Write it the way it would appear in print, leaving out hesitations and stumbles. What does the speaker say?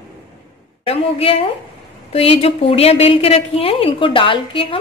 गर्म हो गया है तो ये जो पूड़ियाँ बेल के रखी हैं इनको डाल के हम।